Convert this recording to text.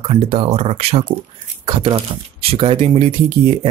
अखंडता और रक्षा को खतरा था। शिकायतें मिली थी कि ये।